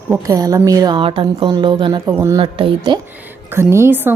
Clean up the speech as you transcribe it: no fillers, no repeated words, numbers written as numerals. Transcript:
ఒకవేళ మీరు ఆటంకంలో గనక ఉన్నట్టయితే కనీసం.